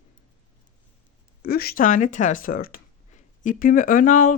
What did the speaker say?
3 tane ters ördüm. İpimi öne aldım.